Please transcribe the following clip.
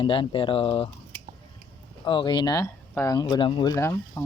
Pero okay na, pang ulam-ulam. Pang